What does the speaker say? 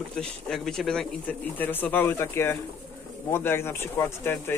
Ktoś, jakby ciebie interesowały takie młode jak na przykład ten, to